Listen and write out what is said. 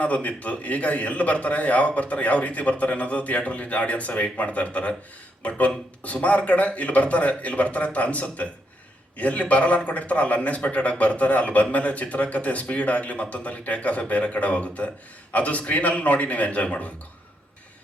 ಅನ್ನೋದೊಂದಿತ್ತು. ಈಗ ಎಲ್ಲಿ ಬರ್ತಾರೆ, ಯಾವಾಗ ಬರ್ತಾರೆ, ಯಾವ ರೀತಿ ಬರ್ತಾರೆ ಅನ್ನೋದು ಥಿಯೇಟ್ರಲ್ಲಿ ಆಡಿಯನ್ಸ್ ವೆಯ್ಟ್ ಮಾಡ್ತಾ ಇರ್ತಾರೆ. ಬಟ್ ಒಂದು ಸುಮಾರು ಕಡೆ ಇಲ್ಲಿ ಬರ್ತಾರೆ, ಇಲ್ಲಿ ಬರ್ತಾರೆ ಅಂತ ಅನ್ಸುತ್ತೆ. ಎಲ್ಲಿ ಬರಲ್ಲ ಅನ್ಕೊಂಡಿರ್ತಾರೆ, ಅಲ್ಲಿ ಅನ್ಎಕ್ಸ್ಪೆಕ್ಟೆಡ್ ಆಗಿ ಬರ್ತಾರೆ. ಅಲ್ಲಿ ಬಂದ್ಮೇಲೆ ಚಿತ್ರಕಥೆ ಸ್ಪೀಡ್ ಆಗಲಿ ಮತ್ತೊಂದಲ್ಲಿ ಟೇಕ್ ಆಫ್ ಬೇರೆ ಕಡೆ ಹೋಗುತ್ತೆ. ಅದು ಸ್ಕ್ರೀನಲ್ಲಿ ನೋಡಿ ನೀವು ಎಂಜಾಯ್ ಮಾಡಬೇಕು.